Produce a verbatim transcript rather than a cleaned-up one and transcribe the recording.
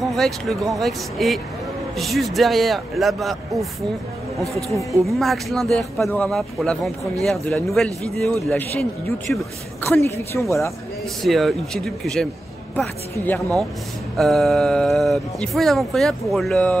Grand Rex, le Grand Rex est juste derrière, là-bas au fond. On se retrouve au Max Linder Panorama pour l'avant-première de la nouvelle vidéo de la chaîne YouTube Chronique Fiction. Voilà, c'est euh, une chaîne YouTube que j'aime particulièrement. Euh, il faut une avant-première pour leur